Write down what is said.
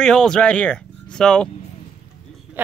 Three holes right here. So.